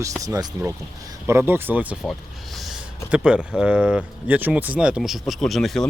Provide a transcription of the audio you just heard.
2017 роком. Парадокс, але це факт. Тепер, я чому це знаю? Тому що в пошкоджених елементах.